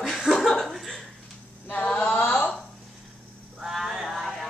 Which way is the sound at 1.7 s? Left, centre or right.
Left.